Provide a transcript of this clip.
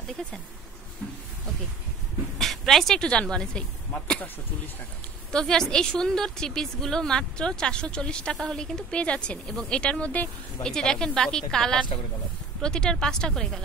দেখেছেন? ওকে, প্রাইসটা একটু জানবো আনিস ভাই। মাত্র 440 টাকা। তো ভিউয়ার্স, এই সুন্দর থ্রি পিসগুলো মাত্র 440 টাকা হলে কিন্তু পেয়ে যাচ্ছেন। এবং এটার মধ্যে এই যে দেখেন বাকি কালার, প্রতিটার 5টা করে কালার।